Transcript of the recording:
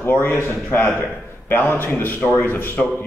Glorious and tragic, balancing the stories of Stoke.